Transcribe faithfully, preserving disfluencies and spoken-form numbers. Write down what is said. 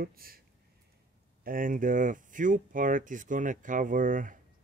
And the fuel part is gonna cover.